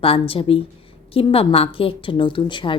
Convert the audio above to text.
পাঞ্জাবি কিংবা মাকে একটা নতুন শাড়ি।